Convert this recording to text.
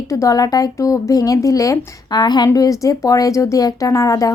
একটু দলাটা একটু ভেঙে দিলে হ্যান্ড উইচ দিয়ে পরে যদি একটা নাড়া দেওয়া।